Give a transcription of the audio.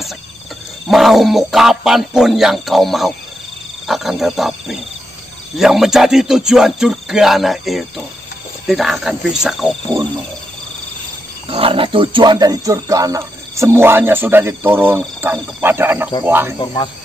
Maumu kapanpun yang kau mau. Akan tetapi yang menjadi tujuan Durgana itu tidak akan bisa kau bunuh. Karena tujuan dari Durgana semuanya sudah diturunkan kepada anak buahnya.